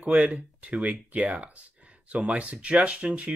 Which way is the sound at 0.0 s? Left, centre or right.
Right.